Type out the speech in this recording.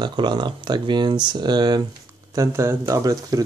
Na kolana. Tak więc ten tablet, który